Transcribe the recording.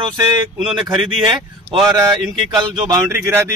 से उन्होंने खरीदी है और इनकी कल जो बाउंड्री गिरा दी।